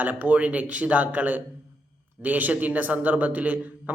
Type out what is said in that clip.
പലപ്പോഴും രക്ഷിതാക്കൾ ദേഷ്യത്തിന്റെ സന്ദർഭത്തിൽ.